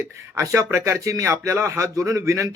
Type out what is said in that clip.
अशा प्रकारची मी आपल्याला हात जोडून विनंती.